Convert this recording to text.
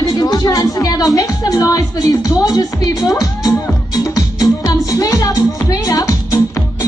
You can put your hands together, make some noise for these gorgeous people. Come straight up, straight up.